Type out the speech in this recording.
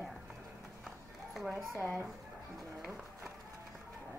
So what I said to do.